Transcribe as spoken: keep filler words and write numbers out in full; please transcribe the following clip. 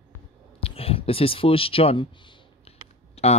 This is First John.